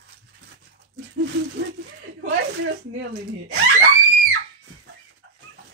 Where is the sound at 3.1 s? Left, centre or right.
Right.